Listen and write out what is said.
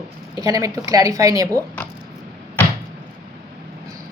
এখানে আমি একটু ক্ল্যারিফাই নেব।